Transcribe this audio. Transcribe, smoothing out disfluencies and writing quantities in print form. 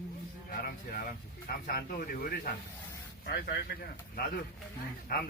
आरामशीर, आरामशीर. थांब, शांत होऊ दे, होऊ दे शांत. पाय साईडला घ्या. दादू, थांब.